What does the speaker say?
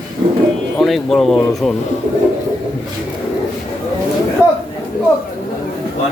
অনেক বড় বড় রসুন।